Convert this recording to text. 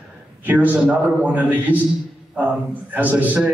Here's another one of these. As I say,